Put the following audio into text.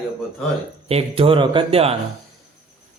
પર થાય. એક ઢોરો કરી દેવાનો.